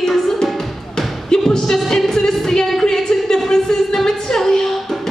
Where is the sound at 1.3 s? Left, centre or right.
Centre.